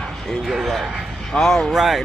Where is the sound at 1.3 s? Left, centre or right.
Centre.